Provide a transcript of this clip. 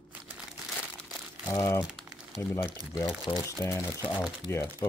Maybe like the Velcro stand or something. Oh, yeah.